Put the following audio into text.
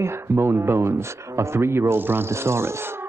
Moaned Bones, a 3-year-old brontosaurus.